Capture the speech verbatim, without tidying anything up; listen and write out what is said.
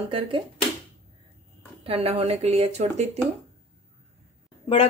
करके ठंडा होने के लिए छोड़ देती हूँ। बड़ा।